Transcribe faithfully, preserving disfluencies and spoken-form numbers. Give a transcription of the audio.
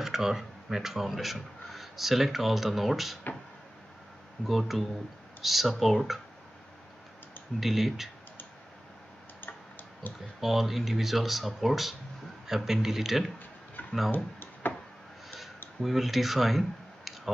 Or mat foundation. Select all the nodes, go to support, delete. Okay, all individual supports have been deleted. Now we will define.